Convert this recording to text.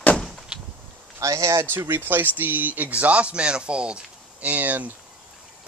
I had to replace the exhaust manifold, and